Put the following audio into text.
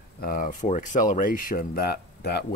For acceleration, that